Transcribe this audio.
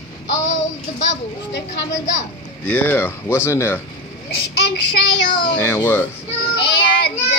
All the bubbles, they're coming up. Yeah, what's in there? Eggshells. And what? And